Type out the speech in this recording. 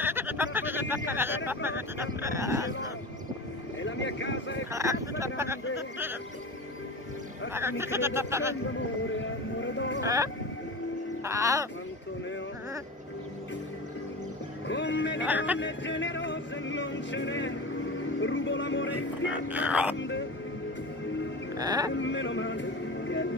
Una famiglia vera e propria non ce l'ho, e la mia casa è piazza grande. A chi mi crede c'è l'amore, amore d'oro, quanto ne ho. Come di donne generose non ce n'è, rubo l'amore in piazza grande, e meno male che